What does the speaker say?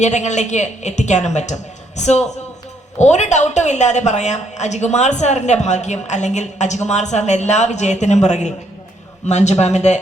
ഉയരങ്ങളിലേക്ക് എത്തിക്കാനും പറ്റും. സോ ഒരു ഡൗട്ടും ഇല്ലാതെ പറയാം, അജികുമാർ സാറിന്റെ ഭാഗ്യം അല്ലെങ്കിൽ അജികുമാർ സാറിന്റെ എല്ലാ വിജയത്തിനും പുറകിൽ മഞ്ജു മാമിന്റെ